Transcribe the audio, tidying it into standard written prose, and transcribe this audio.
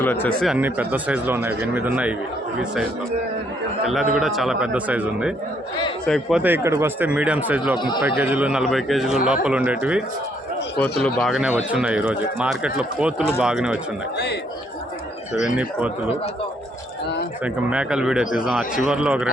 వచ్చేసి అన్ని పెద్ద సైజులో ఉన్నాయి, 8 ఉన్నాయి ఇవి సైజులో. తెల్లది కూడా చాలా పెద్ద సైజు ఉంది. సో ఇకపోతే ఇక్కడికి వస్తే మీడియం సైజులో ఒక 30 కేజీలు 40 కేజీలు లోపల ఉండేటివి పోతులు బాగానే వచ్చున్నాయి ఈరోజు మార్కెట్లో. పోతులు బాగానే వచ్చున్నాయి. సో ఇవన్నీ పోతులు. సో ఇంకా మేకలు వీడియో తీద్దాం. ఆ చివర్లో ఒక